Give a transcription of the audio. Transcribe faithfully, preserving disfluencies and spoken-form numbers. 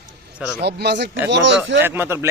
সব মাছ একটু বড় হয়েছে। একমাত্র।